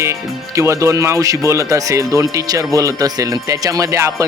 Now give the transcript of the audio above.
किंवा दोन मावशी बोलत असेल, दोन टीचर बोलत असेल आणि त्याच्यामध्ये आपण.